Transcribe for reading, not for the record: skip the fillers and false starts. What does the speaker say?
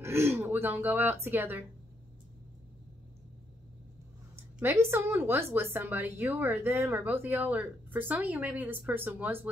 We're gonna go out together. Maybe someone was with somebody, you or them or both of y'all, or for some of you, maybe this person was with